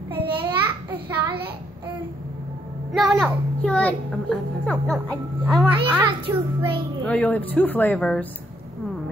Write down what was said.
Vanilla and chocolate and no. He would. Wait, no. I want. I have two flavors. Oh, you'll have two flavors.